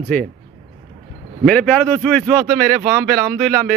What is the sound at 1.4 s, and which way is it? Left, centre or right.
Speech, centre.